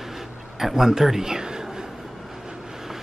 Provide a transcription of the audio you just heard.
At 1:30.